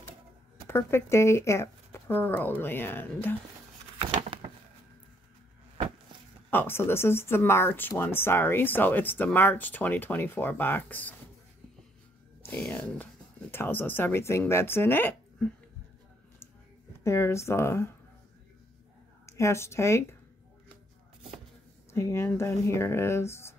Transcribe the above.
Perfect Day at Puroland. Oh, so this is the March one, sorry. So it's the March 2024 box. And it tells us everything that's in it. There's the hashtag. And then here is